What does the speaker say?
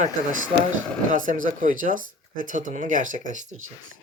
Arkadaşlar, kasemize koyacağız ve tadımını gerçekleştireceğiz.